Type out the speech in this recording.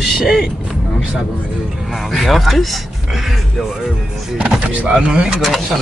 Shit. I'm stopping right here. Nah, we off this? Yo, Irwin, here. Sliding on.